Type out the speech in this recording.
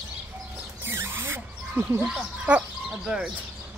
Oh. A bird.